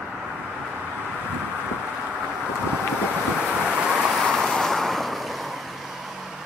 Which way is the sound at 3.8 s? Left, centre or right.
Centre.